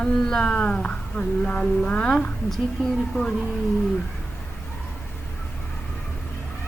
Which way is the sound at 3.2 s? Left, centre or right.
Left.